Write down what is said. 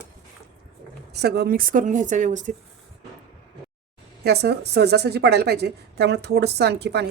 सगळं मिक्स करून घ्यायचं व्यवस्थित. हे असं सहजासहजी पडायला पाहिजे, त्यामुळे थोडंसं आणखी पाणी.